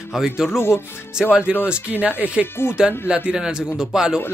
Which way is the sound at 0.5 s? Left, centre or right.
Left.